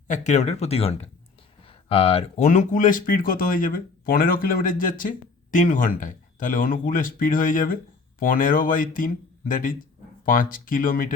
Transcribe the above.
1 kilometre প্রতি ঘন্টা। আর অনুকূলের speed কত হয়ে যাবে? 15 কিলোমিটার যাচ্ছে 3 ঘন্টায়, তাহলে অনুকূলের স্পিড হয়ে যাবে 15/3, that is 5 kilometre.